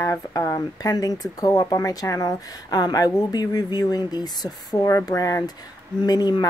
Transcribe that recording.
Have pending to go up on my channel. I will be reviewing the Sephora brand Mini.